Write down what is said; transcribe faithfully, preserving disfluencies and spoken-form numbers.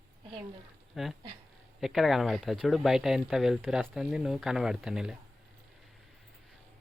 ఎందుకు? ఆ? ఎక్కడ కనబడతావు చూడు, బయట ఎంత వెలుతురు వస్తుంది, నువ్వు కనబడతానులే.